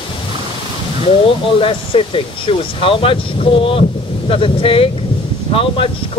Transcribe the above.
More or less sitting. Choose how much core does it take, how much